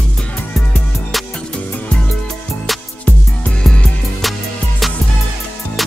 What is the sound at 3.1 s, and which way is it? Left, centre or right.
Music, left.